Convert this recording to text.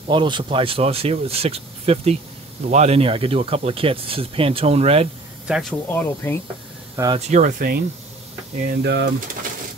Auto supply store. See, it was $6.50. There's a lot in here. I could do a couple of kits. This is Pantone Red. It's actual auto paint. It's urethane. And